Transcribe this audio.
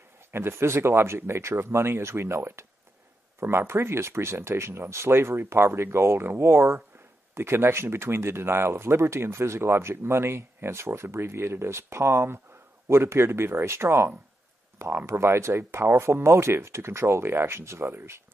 and the physical object nature of money as we know it. From our previous presentations on slavery, poverty, gold, and war, the connection between the denial of liberty and physical object money, henceforth abbreviated as POM, would appear to be very strong. POM provides a powerful motive to control the actions of others.